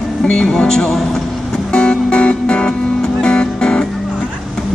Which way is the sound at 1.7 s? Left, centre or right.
Centre.